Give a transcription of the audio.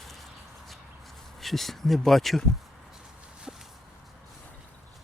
Щось не бачу.